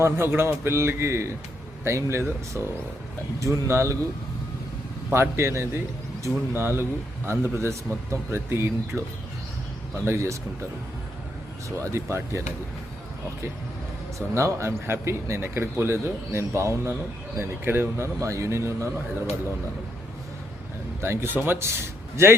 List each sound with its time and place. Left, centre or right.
0.0 s a man's voice: right
2.5 s speech: right
3.4 s a man's voice: right
5.1 s a man's voice: right
11.8 s a man's voice: right
14.3 s a man's voice: right
21.0 s speech: right